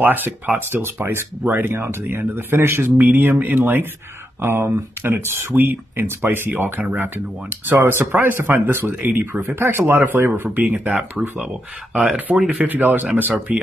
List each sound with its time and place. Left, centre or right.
0.0 s speech: right
12.5 s speech: right